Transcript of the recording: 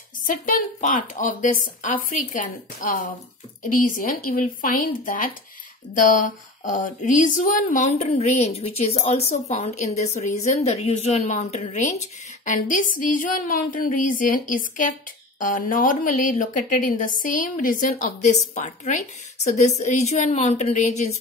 Certain part of this African region, you will find that the Rwenzori mountain range, which is also found in this region, the Rwenzori mountain range, and this Rwenzori mountain region is kept normally located in the same region of this part, right? So this Rwenzori mountain range is